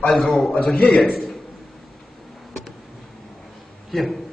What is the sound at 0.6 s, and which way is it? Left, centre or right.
Speech, left.